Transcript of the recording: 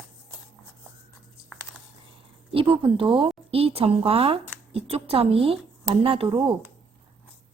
이 부분도 이 점과 이쪽 점이 만나도록.